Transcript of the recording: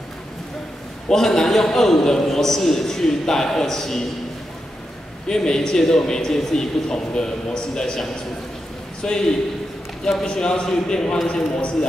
我很难用25的模式去带27，因为每一届都有每一届自己不同的模式在相处，所以必须要去变换一些模式。